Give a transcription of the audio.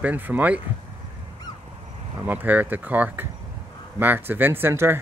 Ben Fermoy. I'm up here at the Cork Marts Event Centre.